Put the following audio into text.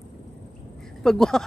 Pag.